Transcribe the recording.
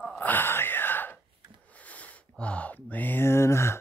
Oh, yeah. Oh, man.